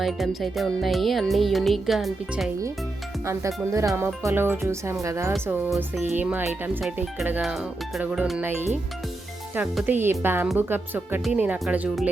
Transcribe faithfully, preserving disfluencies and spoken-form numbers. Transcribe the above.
Items అయితే ఉన్నాయి. అన్నీ యూనిక్గా అనిపించాయి. అంతకుముందు రామప్పలో చూసాం కదా, so same items అయితే ఇక్కడ ఇక్కడ కూడా ఉన్నాయి. కాకపోతే ఈ బ్యాంబూ కప్స్ ఒక్కటి నేను అక్కడ చూడలేదు.